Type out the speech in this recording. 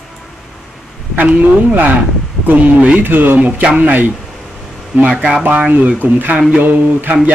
Anh muốn là cùng lũy thừa 100 này mà cả ba người cùng tham gia.